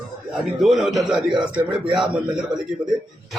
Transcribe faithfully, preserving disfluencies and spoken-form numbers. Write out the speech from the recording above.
आणि दोन मताचा अधिकार असल्यामुळे या नगरपालिकेमध्ये.